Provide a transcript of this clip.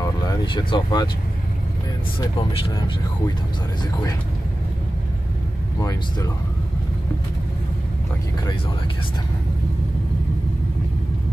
Orlen i się cofać. Więc sobie pomyślałem, że chuj tam zaryzykuję. W moim stylu. Taki krejzolek jestem.